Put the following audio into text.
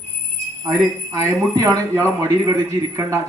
അതില് അയമുട്ടിയാണ് ഇയാളെ മടിയിൽ കിടത്തി ഇരിക്കണ്ട.